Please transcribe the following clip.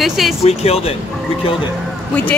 This is... We killed it. We killed it. We did.